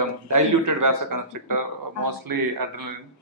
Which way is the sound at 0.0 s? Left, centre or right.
Right.